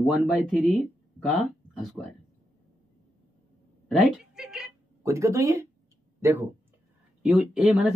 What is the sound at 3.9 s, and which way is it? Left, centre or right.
Cat, centre.